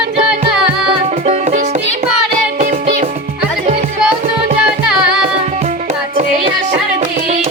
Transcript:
দুজনা। বৃষ্টি পড়ে টিপ টিপ, আজ ভিজবো দুজনা। কাছে আসার দিন।